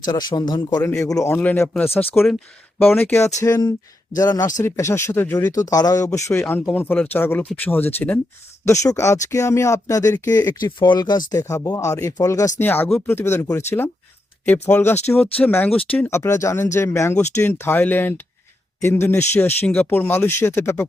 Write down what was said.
চারা সন্ধান করেন, এগুলো অনলাইনে আপনারা সার্চ করেন, বা অনেকে আছেন যারা নার্সারি পেশার সাথে জড়িত, তারাও অবশ্যই আনকমন ফলের চারাগুলো খুব সহজে চিনেন। দর্শক, আজকে আমি আপনাদেরকে একটি ফল গাছ দেখাবো। আর এই ফল গাছ নিয়ে আগেও প্রতিবেদন করেছিলাম। এই ফল গাছটি হচ্ছে ম্যাঙ্গোস্টিন। আপনারা জানেন যে ম্যাঙ্গোস্টিন থাইল্যান্ড, ইন্দোনেশিয়া, সিঙ্গাপুর, মালয়েশিয়াতে ব্যাপক